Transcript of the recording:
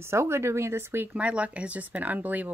So good to me this week. My luck has just been unbelievable.